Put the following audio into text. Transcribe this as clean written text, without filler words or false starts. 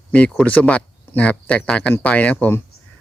มีคุณสมบัตินะครับแตกต่างกันไปนะครับผม